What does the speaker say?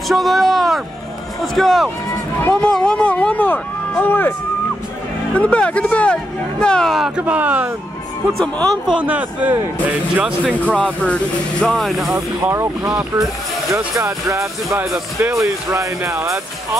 Show the arm. Let's go. One more, one more, one more. All the way. In the back, in the back. Nah, come on. Put some oomph on that thing. Hey, Justin Crawford, son of Carl Crawford, just got drafted by the Phillies right now. That's